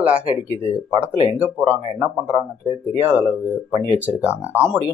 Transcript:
லேக் அடிக்குது. படத்துல எங்க போறாங்க என்ன பண்றாங்கன்றதே தெரியாத அளவு பண்ணி வச்சிருக்காங்க. காமெடியும்.